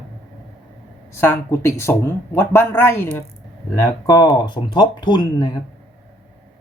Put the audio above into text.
สร้างกุฏิสงฆ์วัดบ้านไร่นะครับ แล้วก็สมทบทุนนะครับ